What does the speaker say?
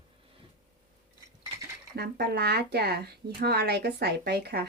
น้ำปลาร้าจ้ะยี่ห้ออะไรก็ใส่ไปค่ะ